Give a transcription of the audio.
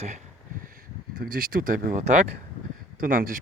To gdzieś tutaj było, tak? Tu nam gdzieś.